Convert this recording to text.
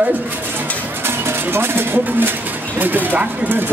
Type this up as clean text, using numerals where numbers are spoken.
Die ganze Gruppen und den Dankeschön.